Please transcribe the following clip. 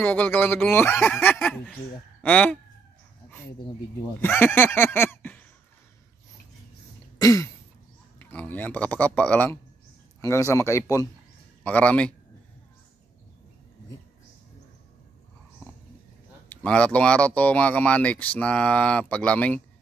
Focus ka lang sa goal mo. Ha? Ito nga video ako. Oh, yan, pakapakapa ka lang hanggang sa makaipon, makarami. Mga 3 araw to mga kamaniks na paglaming.